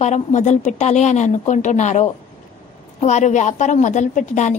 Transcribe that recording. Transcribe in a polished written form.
మొదలు పెట్టాలి అని అనుకుంటున్నారో వారు వ్యాపారం మొదలు పెట్టడానికి.